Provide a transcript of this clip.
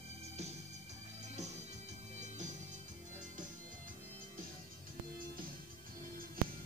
Feel the That's like the app I think Liz had.